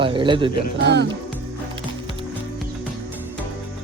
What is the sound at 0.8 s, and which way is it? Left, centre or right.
Speech, right.